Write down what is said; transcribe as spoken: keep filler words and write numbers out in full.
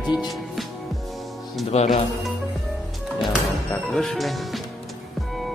С двора. Да, вот так вышли.